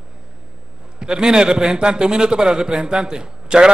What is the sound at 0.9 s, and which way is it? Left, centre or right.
A man's voice, right.